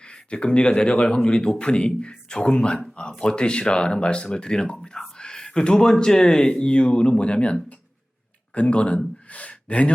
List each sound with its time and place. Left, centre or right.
0.1 s speech: left
9.3 s gasp: left